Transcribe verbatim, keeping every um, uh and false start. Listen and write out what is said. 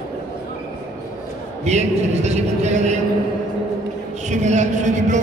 Bien, se le está haciendo entrega de su medalla, su diploma.